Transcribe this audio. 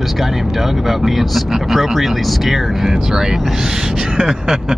This guy named Doug about being appropriately scared. That's right.